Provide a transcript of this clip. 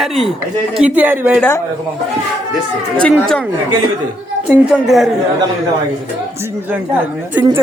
কি তেহারি ভাই এটা? চিংচং, চিংচং তেহারি, চিংচং।